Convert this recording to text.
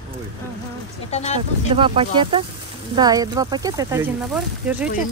Ага. Это на одну Два пакета. Да, и два пакета, это один набор. Держите.